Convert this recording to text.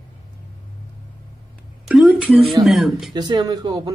Bluetooth mode. जैसे हम इसको ओपन।